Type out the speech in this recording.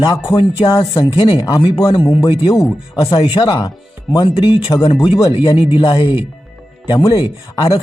लाखोंच्या संख्येने आम्ही पण मुंबईत येऊ, असा इशारा मंत्री छगन भुजबळ यांनी दिला आहे. त्यामुळे.